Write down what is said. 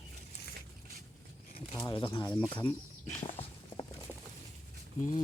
มะพร้าวเราต้องหาอะไรมาค้ำ